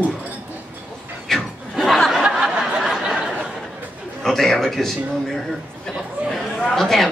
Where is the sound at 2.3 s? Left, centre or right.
Centre.